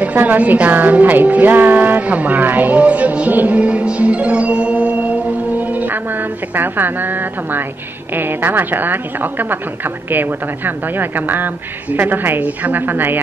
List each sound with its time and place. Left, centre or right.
0.0 s a woman's voice: right